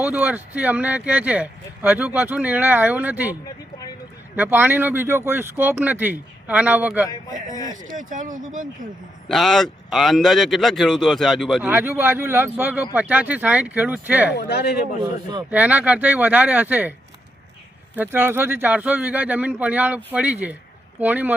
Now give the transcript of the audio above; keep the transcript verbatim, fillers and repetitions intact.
ચૌદ વર્ષથી અમને કહે છે, હજુ કશું નિર્ણય આવ્યો નથી ને પાણીનો બીજો કોઈ સ્કોપ નથી આના વગર. આ આ અંદાજે કેટલા ખેડૂતો હશે આજુબાજુ? આજુબાજુ લગભગ પચાસથી સાઠ ખેડૂત છે, એના કરતાંય વધારે હશે. ને ત્રણસોથી ચારસો વીઘા જમીન પણિયાળ પડી છે પોણી.